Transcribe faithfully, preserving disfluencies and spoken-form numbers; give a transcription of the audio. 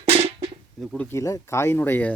இது கொடுக்கையில் காயினுடைய.